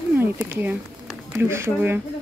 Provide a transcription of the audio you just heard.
Ну, они такие плюшевые.